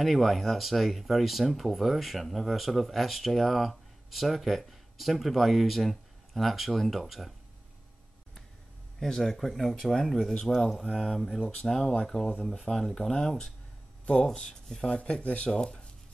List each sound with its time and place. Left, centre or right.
0.0 s speech: centre
9.0 s speech: centre
14.2 s speech: centre
15.0 s speech: left